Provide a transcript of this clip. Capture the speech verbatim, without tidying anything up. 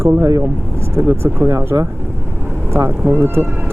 Koleją, z tego co kojarzę. Tak, mamy to.